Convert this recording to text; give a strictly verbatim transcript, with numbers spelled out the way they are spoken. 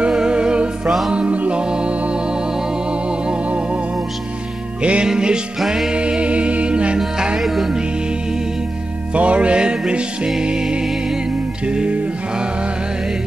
From loss. In his pain and agony, for every sin to hide.